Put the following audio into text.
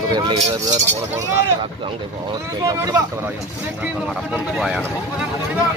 பேரில் ஏறு ஏறு போல போல காத்து காத்து அங்கே அவருக்கு எல்லாம் புறப்பட்டவராயும். சிவாய நம.